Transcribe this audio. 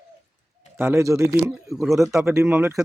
তাহলে যদি ডিম রোদের তাপে ডিম অমলেট খেতে।